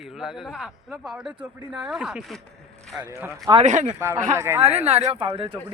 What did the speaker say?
Hero લાગે. પેલો powder ચોપડી ના આવ્યો. અરે. અરે. પાવડર લગાઈને. અરે નાર્યો પાવડર ચોપડી.